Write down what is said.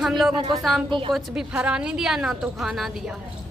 हम लोगों को शाम को कुछ भी फरा नहीं दिया, ना तो खाना दिया।